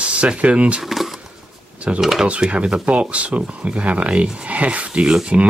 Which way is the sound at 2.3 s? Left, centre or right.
Right.